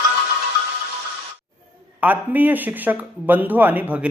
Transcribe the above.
आत्मीय शिक्षक बंधू आणि भगिनी.